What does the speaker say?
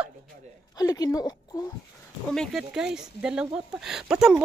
Hala, Ginoo ko. Oh my God, guys. Dalawa pa. Patambo.